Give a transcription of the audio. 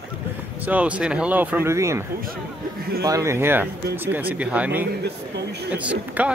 So, saying hello from Duveen. Finally here. As you can see behind me, it's